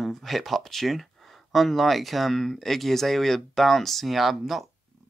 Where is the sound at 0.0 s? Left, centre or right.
Centre.